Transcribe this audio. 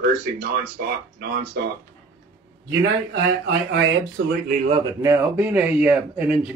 Rehearsing nonstop, nonstop. You know, I absolutely love it. Now, I've been an engineer.